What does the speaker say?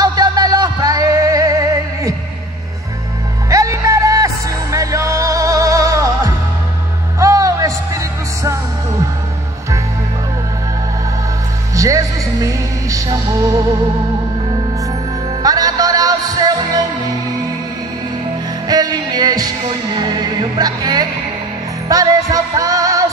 O teu melhor para Ele. Ele merece o melhor. Oh Espírito Santo, Jesus me chamou para adorar o seu nome. Ele me escolheu para quê? Para exaltar.